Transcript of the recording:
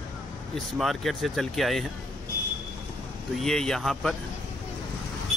इस मार्केट से चल के आए हैं। तो ये यहाँ पर।